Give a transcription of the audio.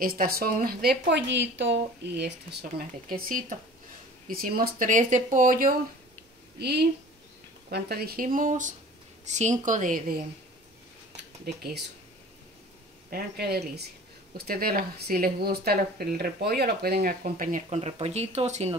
Estas son las de pollito y estas son las de quesito. Hicimos 3 de pollo y ¿cuántas dijimos? 5 de queso. Vean qué delicia. Ustedes, si les gusta el repollo, lo pueden acompañar con repollito. Si no